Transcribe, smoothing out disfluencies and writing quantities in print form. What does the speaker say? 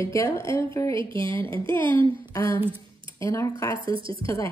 Go over again, and then in our classes, just because I